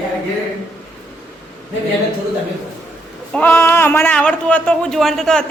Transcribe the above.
ઓ, મને આવડતું હતું, હું જોવાનું તો.